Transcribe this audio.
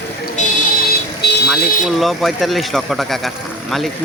মালিক মূল্য 45 লক্ষ টাকা কাঠা। মালিক।